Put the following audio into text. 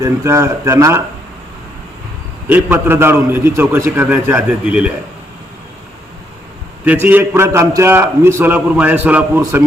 त्यांना एक पत्र धाडून याची चौकशी करण्याचे आदेश दिलेले आहेत. त्याची एक प्रत आमच्या मी सोलापूर माझ्या सोलापूर समिती.